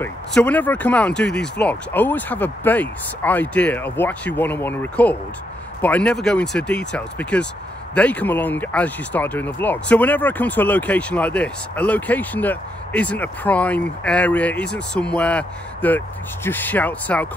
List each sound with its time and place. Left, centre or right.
0.0 s speech: centre